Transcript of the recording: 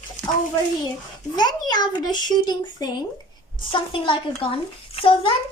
Over here. Then you have the shooting thing, something like a gun. So then